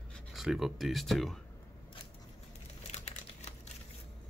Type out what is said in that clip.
Sleeve up these two.